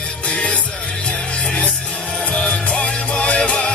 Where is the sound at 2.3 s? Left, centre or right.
Left.